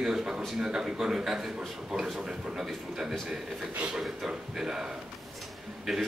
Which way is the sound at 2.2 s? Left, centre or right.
Centre.